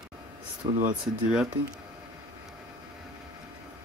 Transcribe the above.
129.